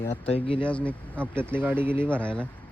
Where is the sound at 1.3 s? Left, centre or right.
Centre.